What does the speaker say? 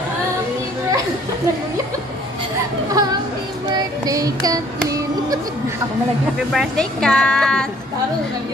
Happy birthday, Kathleen. Happy birthday, Kat!